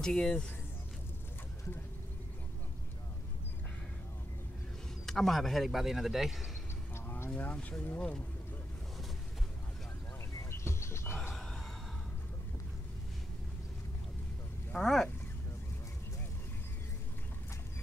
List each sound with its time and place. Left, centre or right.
0.0 s speech: centre
5.0 s speech: centre
7.2 s speech: centre
10.5 s a sound: left
14.7 s speech: centre